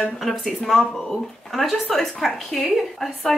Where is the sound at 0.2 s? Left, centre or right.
Centre.